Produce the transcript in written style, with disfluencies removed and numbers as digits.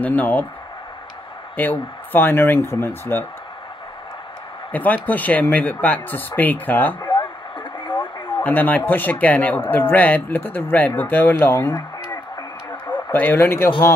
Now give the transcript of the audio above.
The knob, it'll finer increments, look. If I push it and move it back to speaker, and then I push again, the red, look at the red, will go along, but it will only go half.